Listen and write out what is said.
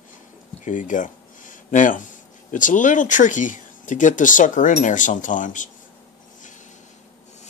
Here you go. Now, it's a little tricky to get this sucker in there sometimes.